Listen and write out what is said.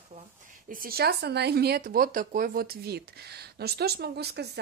И сейчас она имеет вот такой вот вид. Ну что ж могу сказать.